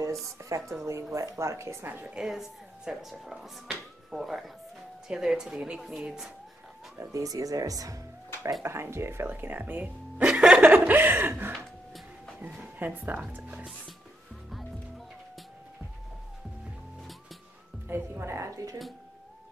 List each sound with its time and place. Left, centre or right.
0.4 s a woman's voice: right
2.0 s speech: centre
7.0 s a woman's voice: right
7.2 s speech: right
8.6 s speech: right
11.5 s music: centre
12.7 s speech: right
17.8 s music: right